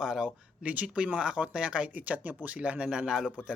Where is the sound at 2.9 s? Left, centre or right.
Centre.